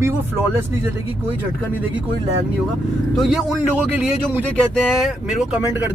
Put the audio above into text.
भी वो फ्लॉलेसली चलेगी, कोई झटका नहीं देगी, कोई लैग नहीं होगा। तो ये उन लोगों के लिए जो मुझे कहते हैं, मेरे को कमेंट करते।